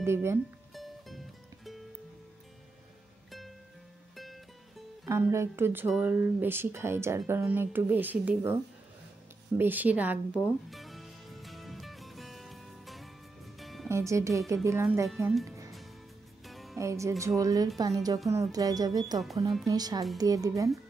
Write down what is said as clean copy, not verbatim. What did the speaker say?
দিবেন। আমরা একটু ঝোল বেশি খাই, যার কারণে একটু বেশি দিব, বেশি রাখবো। এই যে ঢেকে দিলাম, দেখেন এই যে ঝোলের পানি যখন উতরায় যাবে তখন আপনি শাক দিয়ে দিবেন।